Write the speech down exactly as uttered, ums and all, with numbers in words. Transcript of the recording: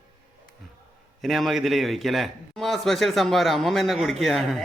ഇനി നമുക്ക് ഇതിലേക്ക് ഒഴിക്കല്ലേ? അമ്മ സ്പെഷ്യൽ സംഭാരം അമ്മമ്മ എന്നെ കുടിക്കുക.